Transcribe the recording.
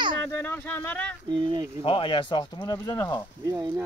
ها اگر ساختمون رو بزنه ها. بیا اینا.